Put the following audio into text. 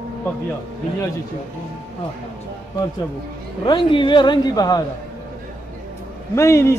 Peqiya, dinya jî çê. Ha, parçe bû. Rengî wê rengî bihar e. Mehî.